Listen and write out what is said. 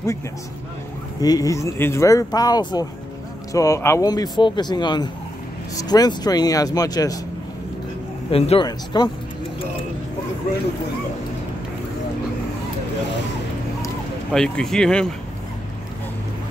Weakness. He's very powerful, so I won't be focusing on strength training as much as endurance. Come on. But you could hear him.